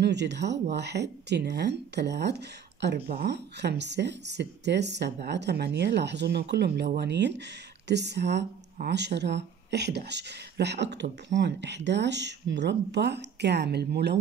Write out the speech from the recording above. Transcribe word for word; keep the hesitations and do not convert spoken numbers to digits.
نوجدها واحد، اثنين، ثلاث، أربعة، خمسة، ستة، سبعة، ثمانية، لاحظوا إنه كلهم ملونين، تسعة، عشرة، إحداش. راح أكتب هون إحداش مربع كامل ملون.